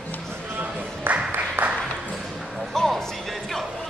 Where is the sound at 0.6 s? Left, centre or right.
Right.